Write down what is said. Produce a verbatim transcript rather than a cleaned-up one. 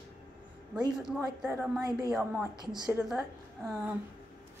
Leave it like that, or maybe I might consider that. Um,